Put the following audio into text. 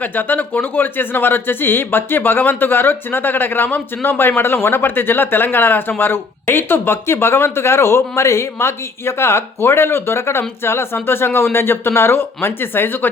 జతను కొనుగోలు చేసిన వారు వచ్చేసి బక్కి భగవంతు గారు, చిన్నదగడ గ్రామం, చిన్నంబాయి మండలం, వనపర్తి జిల్లా, తెలంగాణ రాష్ట్రం వారు. రైతు బక్కి భగవంతు గారు మరి మాకు ఈ యొక్క కోడెలు దొరకడం చాలా సంతోషంగా ఉందని చెప్తున్నారు. మంచి సైజుకు.